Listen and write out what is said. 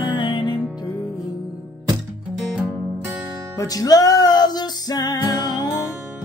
Shining through. But you love the sound.